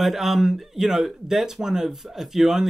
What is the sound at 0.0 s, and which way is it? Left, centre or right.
Speech, centre.